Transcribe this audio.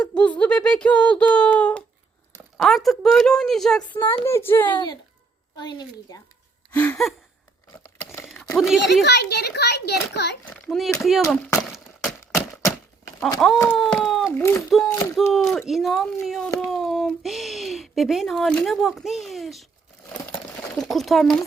Buzlu bebek oldu. Artık böyle oynayacaksın anneciğim. Hayır. Oynamayacağım. Geri Bunu yıkayalım. koy, geri koy, geri koy. Bunu yıkayalım. Aa, buz dondu. İnanmıyorum. Bebeğin haline bak Nehir. Dur, kurtarmamız